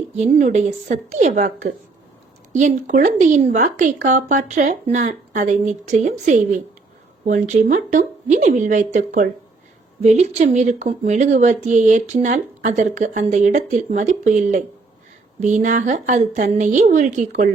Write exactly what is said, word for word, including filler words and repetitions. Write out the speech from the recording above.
என்னுடைய சத்திய வாக்கு. என் குழந்தையின் வாக்கை காப்பாற்ற நான் அதை நிச்சயம் செய்வேன். ஒன்றை மட்டும் நினைவில் வைத்துக்கொள். வெளிச்சம் இருக்கும் மெழுகுவர்த்தியை ஏற்றினால் அதற்கு அந்த இடத்தில் மதிப்பு இல்லை. வீணாக அது தன்னையே உருக்கிக் கொள்ளும்.